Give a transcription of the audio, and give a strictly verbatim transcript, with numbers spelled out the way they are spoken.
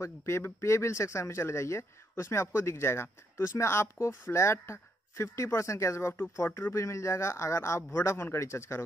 पे, पे bill section में चले जाइए, उसमें आपको दिख जाएगा। तो उसमें आपको flat fifty percent cashback to forty rupees मिल जाएगा अगर आप वोडाफोन का रिचार्ज करोगे।